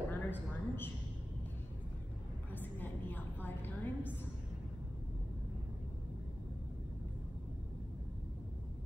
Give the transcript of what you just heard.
Runner's lunge. Pressing that knee out 5 times.